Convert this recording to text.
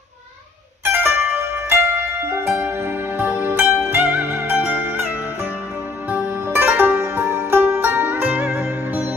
(no speech)